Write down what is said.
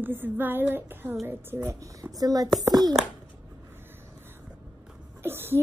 This violet color to it. So let's see.